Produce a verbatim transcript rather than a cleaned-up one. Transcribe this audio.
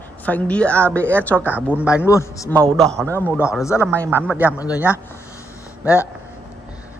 Phanh đĩa a bê ét cho cả bốn bánh luôn. Màu đỏ nữa, màu đỏ là rất là may mắn và đẹp mọi người nhá. Đấy ạ.